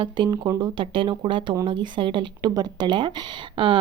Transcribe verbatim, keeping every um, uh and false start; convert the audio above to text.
ತಿನ್ಕೊಂಡು ತಟ್ಟೆನೂ ಕೂಡ ತೊಗೊಂಡೋಗಿ ಸೈಡಲ್ಲಿ ಇಟ್ಟು ಬರ್ತಾಳೆ.